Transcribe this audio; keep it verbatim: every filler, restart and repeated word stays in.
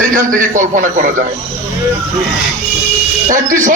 এইখান থেকে কল্পনা করা যায়। একটি।